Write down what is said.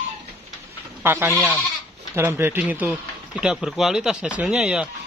Pakannya dalam breeding itu tidak berkualitas, hasilnya ya.